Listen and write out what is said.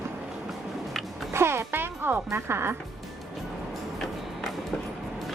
แผ่แป้งออกนะคะ